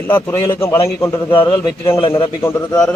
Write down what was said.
எல்லா துறைகளுக்கும் வழங்கி கொண்டிருக்கிறார்கள், வெற்றிடங்களை நிரப்பிக் கொண்டிருக்கிறார்கள்.